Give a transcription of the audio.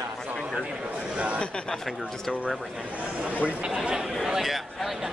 My finger just over everything. Yeah.